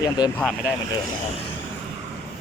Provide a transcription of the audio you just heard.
ยังเดินผ่านไม่ได้เหมือนเดิมนะครับ